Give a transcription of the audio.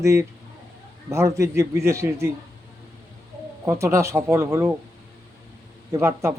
ভারতের যে বিদেশ নীতি কতটা সফল হলো, এবার তা।